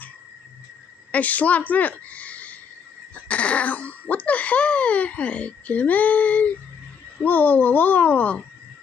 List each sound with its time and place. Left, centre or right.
1.1 s a child's voice: left